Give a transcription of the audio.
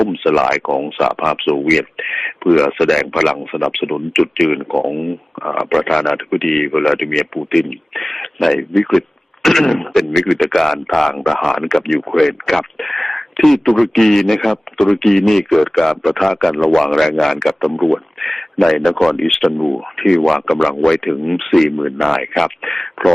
ล่มสลายของสหภาพโซเวียต เพื่อแสดงพลังสนับสนุนจุดยืนของ ประธานาธิบดีวลาดิเมียร์ปูติน ในวิกฤต เป็นวิกฤตการณ์ทางทหารกับยูเครนครับ ที่ตุรกีนะครับ ตุรกีนี่เกิดการปะทะกันระหว่างแรงงานกับตำรวจ ในนครอิสตันบูลที่วางกำลังไว้ถึง 40,000 นายครับ